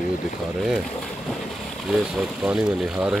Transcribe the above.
View दिखा रहे हैं। ये इस वक्त पानी में नहा रहे।